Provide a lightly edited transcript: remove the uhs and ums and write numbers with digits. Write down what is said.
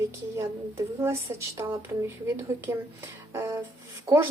Які я дивилася, читала про них відгуки. В кожному